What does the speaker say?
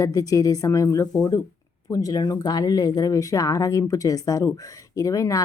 గద్దె చేరే సమయంలో కోడి పుంజులను గాలిలో ఎగురవేసి ఆరగింపు చేస్తారు. 24.